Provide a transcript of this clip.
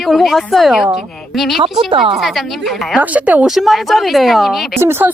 끌고 갔어요. 님이 가쁘다. 피싱카트 사장님 닮아요. 낚싯대 50만 원짜리래요. 지금 선.